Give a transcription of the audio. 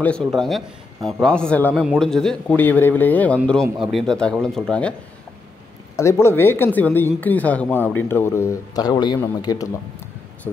சொல்கிறாங்க, ப்ராசஸ் எல்லாமே முடிஞ்சது, கூடிய விரைவிலேயே வந்துடும் அப்படின்ற தகவலும் சொல்கிறாங்க. அதே போல் வேக்கன்சி வந்து இன்க்ரீஸ் ஆகுமா அப்படின்ற ஒரு தகவலையும் நம்ம கேட்டிருந்தோம். ஸோ.